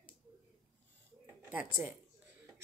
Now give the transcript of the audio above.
That's it.